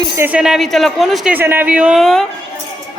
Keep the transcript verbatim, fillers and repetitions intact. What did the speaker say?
Station આવ્યું. ચલો, કોનું સ્ટેશન આવ્યું?